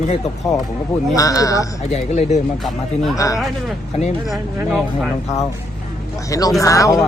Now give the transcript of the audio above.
ไม่ใช่ตกท่อผมก็พูดอย่างนี้ ไอ้ใหญ่ก็เลยเดินมากลับมาที่นี่ คราวนี้แม่เห็นรองเท้า เห็นรองเท้า